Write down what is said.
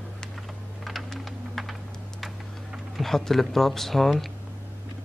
نحط ال props هون.